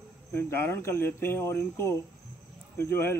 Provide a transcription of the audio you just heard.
धारण कर लेते हैं और इनको जो है।